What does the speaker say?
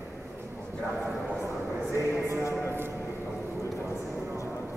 Grazie della vostra presenza. Auguri, buona.